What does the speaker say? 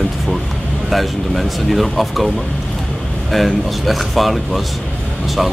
Voor duizenden mensen die erop afkomen. En als het echt gevaarlijk was, dan zou